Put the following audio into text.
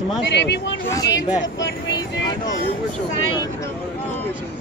Did everyone who came to the fundraiser sign the